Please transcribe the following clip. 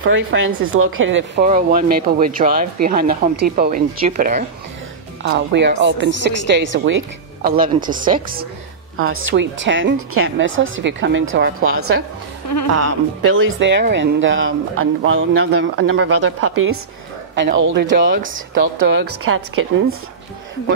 Furry Friends is located at 401 Maplewood Drive behind the Home Depot in Jupiter. We are open 6 days a week, 11 to 6. Suite 10, can't miss us if you come into our plaza. Billy's there and a number of other puppies and older dogs, adult dogs, cats, kittens.